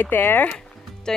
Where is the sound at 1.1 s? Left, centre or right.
Centre.